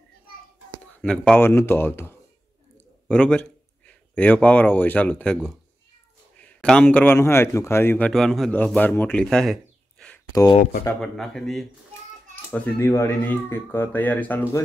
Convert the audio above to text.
ને પાવર નહોતો આવતો, બરોબર? એ પાવર આવો ચાલુ થઈ ગયો. કામ કરવાનું હોય, એટલું ખારી કાઢવાનું હોય, 10-12 મોટલી થાય તો ફટાફટ નાખી દઈએ. પછી દિવાળીની કંઈક તૈયારી ચાલુ કરી.